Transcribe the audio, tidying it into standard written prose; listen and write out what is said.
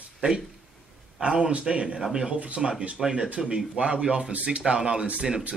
State? I don't understand that. I mean, hopefully somebody can explain that to me. Why are we offering $6,000 incentive to